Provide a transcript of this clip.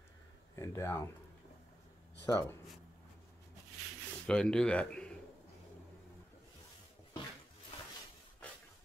and down. So let's go ahead and do that.